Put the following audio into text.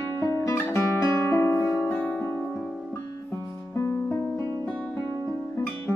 (no speech)